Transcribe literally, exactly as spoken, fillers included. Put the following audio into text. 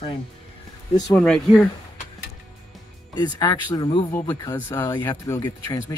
Frame. This one right here is actually removable because uh, you have to be able to get the transmission.